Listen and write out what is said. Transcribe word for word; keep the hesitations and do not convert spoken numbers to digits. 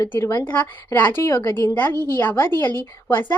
ಬರುತ್ತಿರುವಂತಹ ರಾಜಯೋಗದಿಂದಾಗಿ ಈ ಅವಧಿಯಲ್ಲಿ ಹೊಸ.